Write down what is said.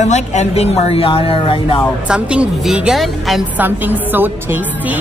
I'm like envying Mariana right now. Something vegan and something so tasty.